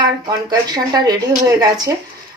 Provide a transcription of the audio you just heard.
আর কনকশনটা ready হয়ে গেছে।